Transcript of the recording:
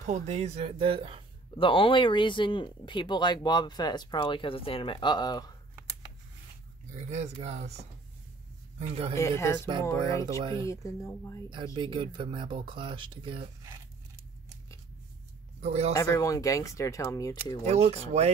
Pulled these. The only reason people like Wobbuffet is probably because it's anime. Uh-oh. There it is, guys. I can go ahead and get this bad boy out of the way. Than the white. That'd be good for Mabel Clash to get. But we also everyone gangster tell Mewtwo. It looks way